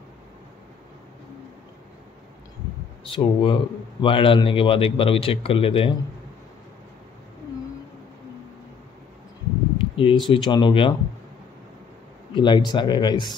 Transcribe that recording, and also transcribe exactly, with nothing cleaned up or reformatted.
सो wire डालने के बाद एक बार अभी चेक कर लेते हैं। ये स्विच ऑन हो गया, ये लाइट्स आ गए गाइस।